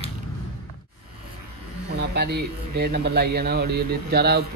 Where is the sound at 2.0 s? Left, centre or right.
Right.